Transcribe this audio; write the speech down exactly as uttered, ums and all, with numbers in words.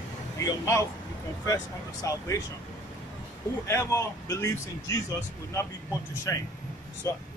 In your mouth you confess unto salvation. Whoever believes in Jesus will not be put to shame. So.